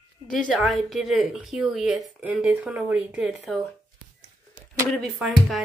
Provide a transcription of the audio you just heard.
This I didn't heal yet, and this one already did, so I'm gonna be fine, guys.